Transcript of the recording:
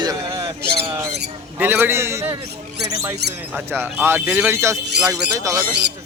Delivery? ট্রেনে, by ট্রেনে। আচ্ছা, আর ডেলিভারি চার্জ লাগবে তাই তো আলাদা?